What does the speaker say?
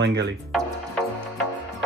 Mengele.